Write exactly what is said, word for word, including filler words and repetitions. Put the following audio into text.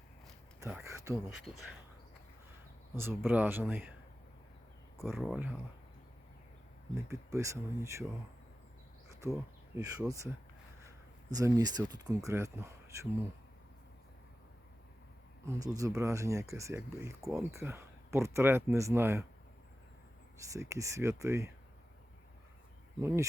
Так, хто у нас тут зображений? Король, але не підписано нічого. Хто і що це за місце тут конкретно? Чому? Ну, тут зображення якась якби іконка. Портрет, не знаю. Чи це якийсь святий. Ну, нічого.